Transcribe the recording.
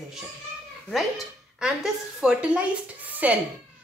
Right? And this fertilized cell